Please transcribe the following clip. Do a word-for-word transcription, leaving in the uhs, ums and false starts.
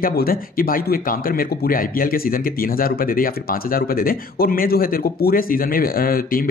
क्या बोलते हैं कि भाई तू एक काम कर, मेरे को पूरे I P L के सीजन के तीन हजार रुपए दे दे या फिर पांच हजार रुपए दे दे और मैं जो है तेरे को पूरे सीजन में टीम।